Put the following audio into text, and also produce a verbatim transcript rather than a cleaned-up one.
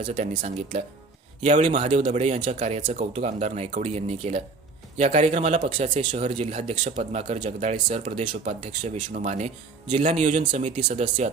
त्यांनी सांगितलं. यावेळी महादेव दबडे यांच्या कार्याचं कौतुक आमदार नायकवडी यांनी केलं. या कार्यक्रमाला पक्षाचे शहर जिल्हाध्यक्ष पद्माकर जगदाळे सर, प्रदेश उपाध्यक्ष विष्णू माने, जिल्हा नियोजन समिती सदस्य.